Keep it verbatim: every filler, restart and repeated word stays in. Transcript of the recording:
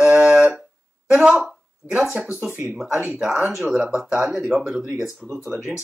Eh, però, grazie a questo film, Alita, Angelo della Battaglia, di Robert Rodriguez, prodotto da James